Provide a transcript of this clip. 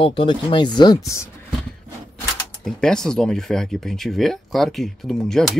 Voltando aqui, mas antes, tem peças do Homem de Ferro aqui pra gente ver. Claro que todo mundo já viu.